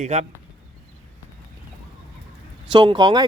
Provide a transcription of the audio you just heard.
ครับ ส่งของให้